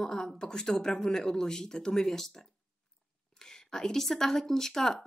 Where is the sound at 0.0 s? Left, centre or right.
Centre.